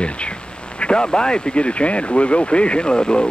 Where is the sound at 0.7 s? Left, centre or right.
Left.